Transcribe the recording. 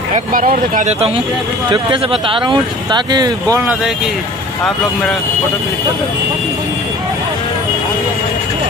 एक बार और दिखा देता हूँ, चुपके से बता रहा हूँ ताकि बोल ना दे कि आप लोग मेरा फोटो क्लिक कर रहे हो।